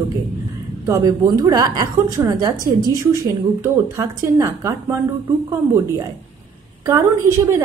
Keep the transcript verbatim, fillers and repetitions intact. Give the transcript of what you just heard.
তবে বন্ধুরা, এখন শোনা যাচ্ছে যিশু সেনগুপ্তও থাকছেন না কাঠমান্ডু টু কম্বোডিয়ায়। কারণ হিসেবে।